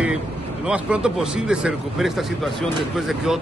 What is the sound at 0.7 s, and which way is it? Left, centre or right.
Speech, centre.